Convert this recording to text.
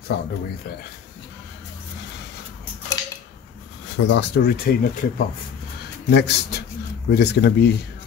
It's out of the way there. So that's the retainer clip off. Next, we're just going to be